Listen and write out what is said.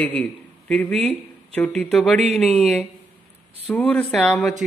फिर भी छोटी तो बड़ी ही नहीं है। सूर श्याम।